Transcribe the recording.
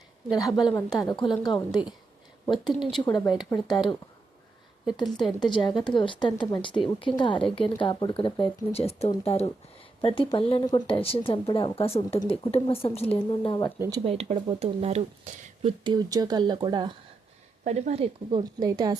గ్రహబలం అంతా అనుకూలంగా ఉంది. ఒత్తిడి నుంచి కూడా బయటపడతారు. ఇతరులతో ఎంత జాగ్రత్తగా వస్తే అంత మంచిది. ముఖ్యంగా ఆరోగ్యాన్ని కాపాడుకునే ప్రయత్నం చేస్తూ ఉంటారు. ప్రతి పనిలోనూ కూడా టెన్షన్ చంపడే అవకాశం ఉంటుంది. కుటుంబ సమస్యలు ఎన్నున్నా వాటి నుంచి బయటపడబోతూ ఉన్నారు. వృత్తి ఉద్యోగాల్లో కూడా పనివారు ఎక్కువగా ఉంటుంది. అయితే ఆ